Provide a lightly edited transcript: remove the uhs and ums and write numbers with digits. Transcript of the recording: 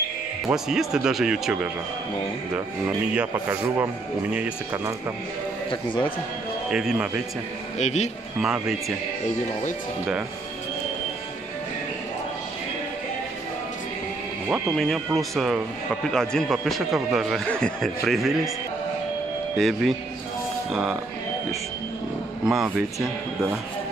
У вас есть даже YouTube же? Ну. Да. Но я покажу вам. У меня есть канал там. Как называется? Эви Мавети. Эви? Мавети. Эви Мавети? Да. Вот у меня плюс один подписчиков даже появились. Эви Мавети, да.